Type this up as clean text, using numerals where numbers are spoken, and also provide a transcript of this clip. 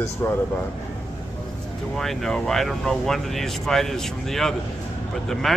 Estrada, Bob? Do I know? I don't know one of these fighters from the other. But the